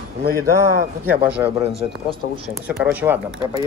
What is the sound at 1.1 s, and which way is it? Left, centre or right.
A man's voice, centre.